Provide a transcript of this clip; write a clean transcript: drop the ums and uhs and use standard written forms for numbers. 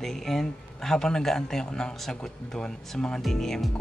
And habang nag-aantay ako ng sagot doon sa mga diniem ko,